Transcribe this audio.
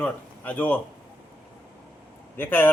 આ જુઓ, દેખાય.